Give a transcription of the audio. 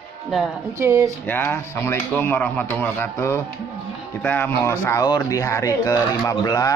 Nah, Encis. Ya, assalamualaikum warahmatullahi wabarakatuh. Kita mau sahur di hari ke-15.